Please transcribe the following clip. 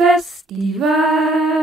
Festival.